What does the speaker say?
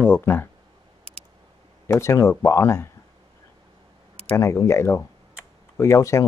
Ngược nè, dấu xéo ngược bỏ nè, cái này cũng vậy luôn, cứ dấu xéo.